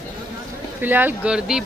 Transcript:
फिलहाल गर्दी।